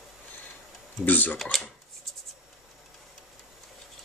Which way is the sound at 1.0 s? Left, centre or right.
Left.